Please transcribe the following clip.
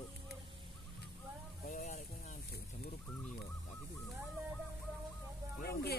Kayak arekku ngantuk jam 2 bengi yo, tak gitu. Nggih.